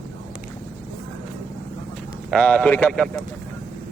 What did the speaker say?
สวัสดีครับ.